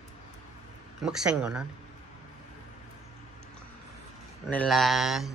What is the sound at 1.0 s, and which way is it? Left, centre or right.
Speech, centre.